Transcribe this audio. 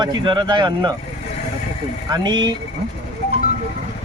गरज आहे अन्न आणि.